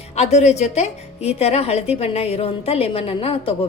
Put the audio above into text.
ಅದರ ಜೊತೆ ಈ ಥರ ಹಳದಿ ಬಣ್ಣ ಇರುವಂಥ ಲೆಮನನ್ನು ತಗೋ.